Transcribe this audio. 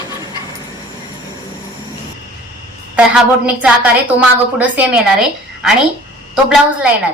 तर हा बोटनेकचा आकार आहे तो मागं पुढे सेम येणार आहे आणि तो ब्लाऊजला येणार.